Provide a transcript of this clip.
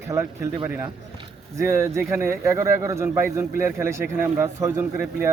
খেলা খেলতে পারি না। যেখানে 11 11 জন 22 জন প্লেয়ার খেলে, সেখানে আমরা 6 জন করে প্লেয়ার।